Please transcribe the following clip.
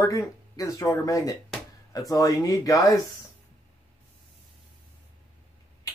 Working, get a stronger magnet. That's all you need, guys.